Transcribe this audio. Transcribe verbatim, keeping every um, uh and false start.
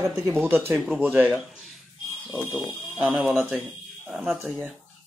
करते कि बहुत अच्छा इम्प्रूव हो जाएगा। तो आना वाला चाहिए, आना चाहिए।